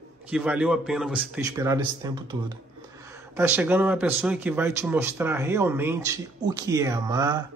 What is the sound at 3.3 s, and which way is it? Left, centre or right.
A man's voice, centre.